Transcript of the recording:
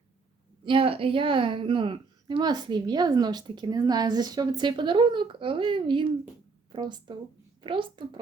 Я, ну, нема слів. Я знову ж таки не знаю, за що цей подарунок, але він просто, просто, просто.